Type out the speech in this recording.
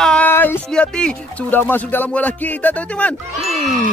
Guys, lihat nih, sudah masuk dalam wadah kita teman-teman.